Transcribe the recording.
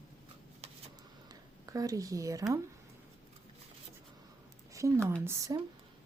Кар'єра, фінанси.